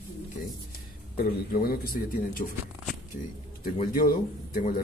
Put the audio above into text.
¿Okay? Pero lo bueno es que esto ya tiene enchufe. ¿Okay? Tengo el diodo, tengo la